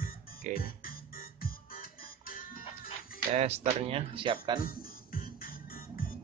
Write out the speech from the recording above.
Oke, ini testernya siapkan.